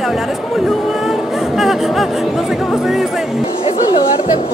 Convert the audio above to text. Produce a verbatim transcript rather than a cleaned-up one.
Hablar, es como un lugar, ah, ah, no sé cómo se dice, es un lugar.